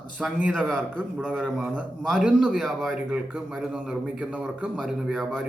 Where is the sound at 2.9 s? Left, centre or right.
Centre.